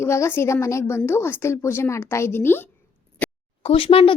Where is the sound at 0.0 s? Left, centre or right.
Left.